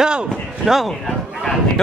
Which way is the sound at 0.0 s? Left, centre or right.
Centre.